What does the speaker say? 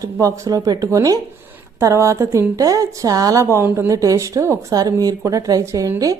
బాక్స్లో పెట్టుకొని తర్వాత తింటే చాలా బాగుంటుంది టేస్ట్. ఒకసారి మీరు కూడా ట్రై చేయండి.